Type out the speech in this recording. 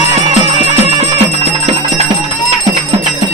(no speech)